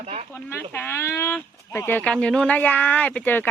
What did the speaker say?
ทุกคนนะคะ ไปเจอกันอยู่นู่นนะยาย ไปเจอกัน